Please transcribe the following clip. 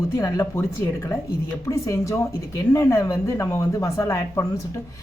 ஊற்றி நல்லா பொரித்து எடுக்கலை. இது எப்படி செஞ்சோம், இதுக்கு என்னென்ன வந்து நம்ம வந்து மசாலா ஆட் பண்ணணும்னு சொல்லிட்டு.